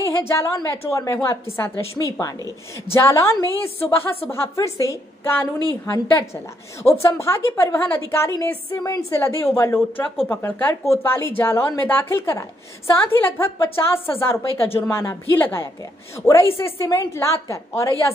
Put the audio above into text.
हैं जालौन मेट्रो और मैं हूं आपके साथ रश्मि पांडे। जालौन में सुबह सुबह फिर से कानूनी हंटर चला। उपसंभागीय परिवहन अधिकारी ने सीमेंट से लदे ओवरलोड ट्रक को पकड़कर कोतवाली जालौन में दाखिल कराया। साथ ही लगभग 50,000 रुपए का जुर्माना भी लगाया गया। उरई से सीमेंट लादकर औरैया।